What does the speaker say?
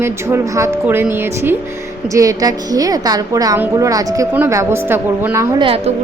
ঝোল ভাত করে নিয়েছি, যে এটা খেয়ে তারপরে আমগুলোর আজকে কোনো ব্যবস্থা করব, না হলে এতগুলো।